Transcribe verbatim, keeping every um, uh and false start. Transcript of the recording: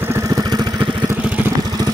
(no speech)